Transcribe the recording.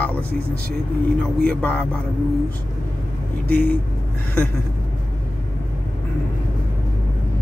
Policies and shit. And, you know, we abide by the rules. You dig?